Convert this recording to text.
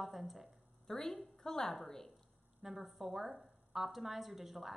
Authentic. 3, collaborate. Number 4, optimize your digital